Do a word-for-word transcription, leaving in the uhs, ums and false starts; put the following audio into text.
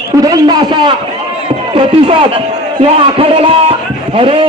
उदंड असा प्रतिसाद या आखाड्याला. अरे.